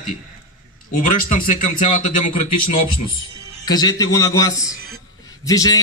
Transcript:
Обръщам се към цялата демократична общност. Кажете го на глас. Движението.